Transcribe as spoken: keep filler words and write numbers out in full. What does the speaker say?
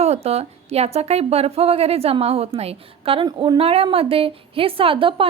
होतं, याचा काही बर्फ वगैरे जमा होत नाही, कारण उन्हाळ्यामध्ये हे साधं पाणी.